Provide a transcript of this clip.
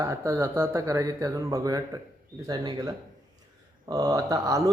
आता जाता जाता करायचे ते अजून बघूया, डिसाईड नाही केलं. आता आलो.